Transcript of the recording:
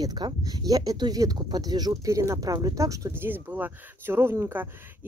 Ветка. Я эту ветку подвяжу, перенаправлю так, что здесь было все ровненько.